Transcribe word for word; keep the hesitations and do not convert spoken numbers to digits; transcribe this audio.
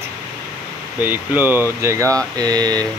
El vehículo llega eh,